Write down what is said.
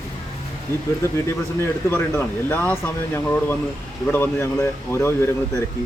ഈ ഇവിടുത്തെ PTA പ്രസിഡന്റിനെ എടുത്തു പറയേണ്ടതാണ്. എല്ലാ സമയവും ഞങ്ങളോട് വന്ന് ഇവിടെ വന്ന് ഞങ്ങളെ ഓരോ വിവരങ്ങൾ തിരക്കി.